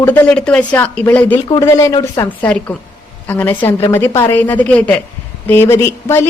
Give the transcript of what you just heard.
കൂടുതൽ എടുത്തു വെച്ചാ ഇവളെ ഇതിൽ കൂടുതൽ എന്നോട് സംസാരിക്കും. അങ്ങനെ ചന്ദ്രമതി പറയുന്നത് കേട്ട് രേവതി വലിയ